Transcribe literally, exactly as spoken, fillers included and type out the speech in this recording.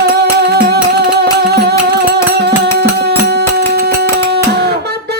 ಧರ್ಮದ.